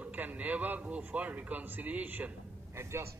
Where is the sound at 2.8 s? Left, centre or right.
Right.